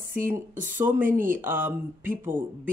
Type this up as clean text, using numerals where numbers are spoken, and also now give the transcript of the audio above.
Seen so many people.